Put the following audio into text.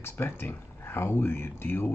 Expecting. How will you deal